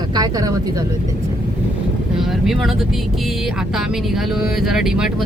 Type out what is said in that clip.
काय करामती चालू आहेत त्यांच्या. तर मी म्हणत होती की आता आम्ही निघालोय जरा डीमार्टमध्ये.